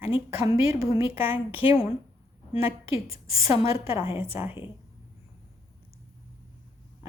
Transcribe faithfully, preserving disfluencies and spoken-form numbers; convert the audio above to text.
आणि खंबीर भूमिका घेऊन नक्कीच समर्थ राहायचं आहे.